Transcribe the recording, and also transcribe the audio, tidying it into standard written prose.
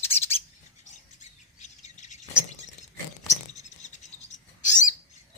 (no speech)